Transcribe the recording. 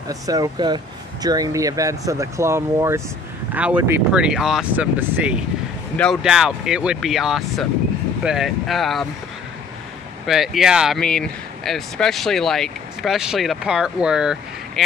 Ahsoka during the events of the Clone Wars. That would be pretty awesome to see. No doubt it would be awesome. But yeah, I mean, especially the part where